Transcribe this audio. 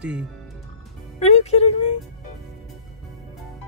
Are you kidding me?